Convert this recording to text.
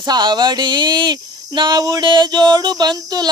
సావడి నావుడే జోడు బంతుల.